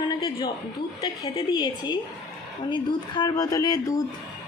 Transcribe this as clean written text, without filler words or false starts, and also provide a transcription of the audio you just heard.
ওনাকে দুধটা খেতে দিয়েছি, উনি দুধ খাওয়ার বদলে দুধ।